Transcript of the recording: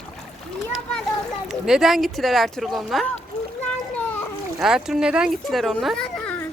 Niye balonlar? Neden gittiler Ertuğrul onlar? Bunlar ne? Ertuğrul, neden gittiler onlar?